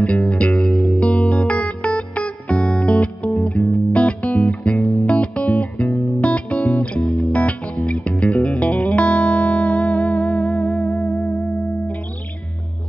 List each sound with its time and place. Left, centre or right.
0.0 s music: left
0.7 s music: centre
0.9 s music: left